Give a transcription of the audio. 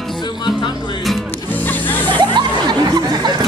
Semathandweni.